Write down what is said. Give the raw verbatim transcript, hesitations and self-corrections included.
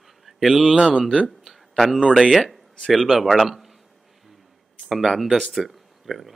எல்லாம் வந்து தன்னுடைய செல்வ வளம், அந்த அந்தஸ்து, புரியுதுங்களா?